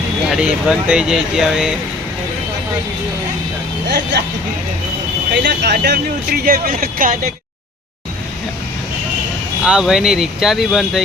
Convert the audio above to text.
ગાડી બંધ થઈ જાય છે હવે. પેલા ખાડા ઉતરી જાય, પેલા ખાડા. આ ભાઈની રિક્ષા બી બંધ થઈ.